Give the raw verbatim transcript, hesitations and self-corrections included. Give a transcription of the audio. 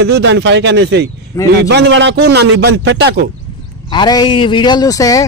దాని పైకి అనేసి నువ్వు ఇబ్బంది పడకు, నన్ను ఇబ్బంది పెట్టకు. అరే ఈ వీడియోలు చూస్తే.